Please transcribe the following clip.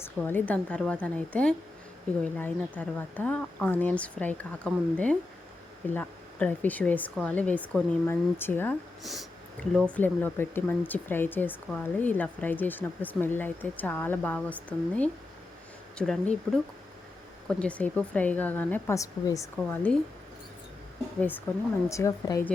వేసుకోవాలి. దాని తర్వాతనైతే ఇగో ఇలా అయిన తర్వాత ఆనియన్స్ ఫ్రై కాకముందే ఇలా డ్రై ఫిష్ వేసుకోవాలి. వేసుకొని మంచిగా లో ఫ్లేమ్లో పెట్టి మంచి ఫ్రై చేసుకోవాలి. ఇలా ఫ్రై చేసినప్పుడు స్మెల్ అయితే చాలా బాగా వస్తుంది. చూడండి, ఇప్పుడు కొంచెంసేపు ఫ్రై కాగానే పసుపు వేసుకోవాలి. వేసుకొని మంచిగా ఫ్రై.